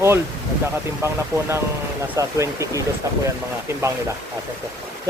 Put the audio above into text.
Old. Nagkakatimbang na po ng nasa 20 kilos na po yan mga timbang nila. Sir.